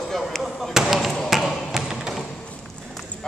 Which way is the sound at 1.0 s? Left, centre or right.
Centre.